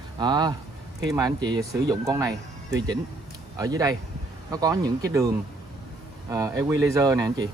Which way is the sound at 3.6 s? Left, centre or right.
Centre.